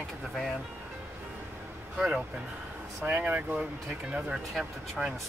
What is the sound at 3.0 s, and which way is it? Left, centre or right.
Speech, centre.